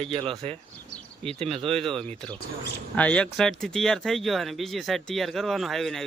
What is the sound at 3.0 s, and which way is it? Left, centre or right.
Speech, centre.